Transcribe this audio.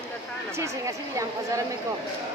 ꯏꯆꯦꯁꯦ ꯉꯁꯤꯗꯤ ꯌꯥꯝ ꯐꯖꯔꯝꯃꯤꯀꯣ꯫